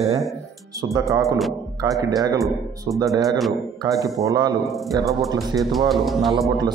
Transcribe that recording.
శుద్ధ కాకులు, కాకి డేగలు, శుద్ధ డేగలు, కాకి పొలాలు, ఎర్రబొట్ల సేతువాలు, నల్లబొట్ల.